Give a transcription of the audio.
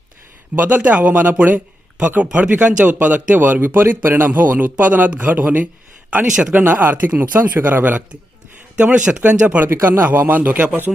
बदलत्या हवामानामुळे फळपिकांच्या उत्पादकतेवर विपरीत परिणाम होऊन उत्पादनात घट होणे आणि शेतकऱ्यांना आर्थिक नुकसान स्वीकारावे लागते. त्यामुळे शेतकऱ्यांच्या फळपिकांना हवामान धोक्यापासून.